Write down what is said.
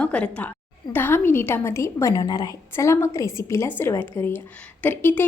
करता 10 मिनिटामध्ये बनवणार आहे. चला मग रेसिपीला सुरुवात करूया. तर इथे